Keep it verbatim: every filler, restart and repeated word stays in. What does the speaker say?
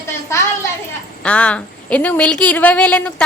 ఆ, ఎందుకు మిల్కీ ఇరవై వేలు ఎందుకు?